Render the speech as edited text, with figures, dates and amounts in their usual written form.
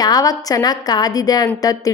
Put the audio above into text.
ಯಾವಾಗ ಚೆನ್ನಾಗಿ ಕಾದಿದೆ ಅಂತ.